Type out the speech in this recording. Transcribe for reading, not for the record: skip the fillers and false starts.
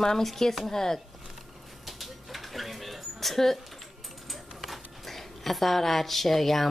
Mommy's kiss and hug. Give me a minute. I thought I'd show y'all.